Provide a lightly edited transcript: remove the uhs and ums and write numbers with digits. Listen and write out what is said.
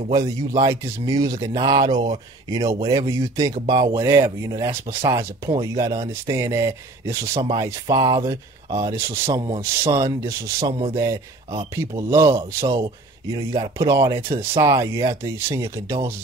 Whether you like this music or not, or, you know, whatever you think about whatever, you know, that's besides the point. You got to understand that this was somebody's father, this was someone's son, this was someone that people love. So, you know, you got to put all that to the side. You have to send your condolences.